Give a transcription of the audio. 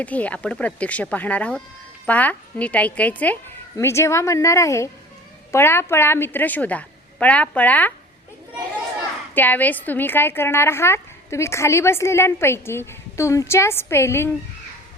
हे आपण प्रत्यक्ष पाहणार आहोत. पहा, नीट ऐकायचे. मी जेव्हा म्हणणार आहे "पळा पळा मित्र शोधा, पळा पळा", त्यावेळेस तुम्ही काय करणार आहात? तुम्ही खाली बसलेल्यांपैकी तुमच्या स्पेलिंग.